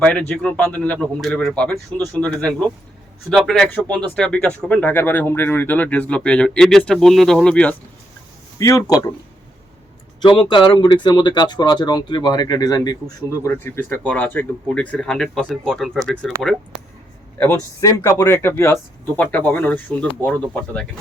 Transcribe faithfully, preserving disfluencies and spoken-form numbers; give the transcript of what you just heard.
বাইরে যে কোনো প্রান্তে নিলে আপনার হোম ডেলিভারি পাবেন। সুন্দর সুন্দর ডিজাইনগুলো শুধু আপনারা একশো পঞ্চাশ টাকা বিকাশ করবেন, ঢাকার বাইরে হোম ডেলিভারি দিলে ড্রেসগুলো পেয়ে যাবেন। এই ড্রেসটার বর্ণটা হলো viewers pure cotton, চমৎকার আরং বুটিক্সের মধ্যে কাজ করা আছে, রং তুলি বাহার একটা ডিজাইন দিয়ে খুব সুন্দর করে থ্রি পিসটা করা আছে, একদম বুটিক্সের hundred percent cotton ফ্যাব্রিক্সের উপরে। এবং সেম কাপড়ের একটা ভিউয়ার্স দোপাট্টা পাবেন, অনেক সুন্দর বড় দোপাট্টা দেখেন।